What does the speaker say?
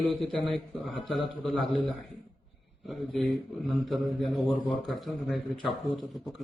होते त्यांना एक हाताला थोडं लागलेलं आहे, जे नंतर ज्याला ओव्हरपॉवर करताना त्यांना इकडे चाकू होता तो पकड.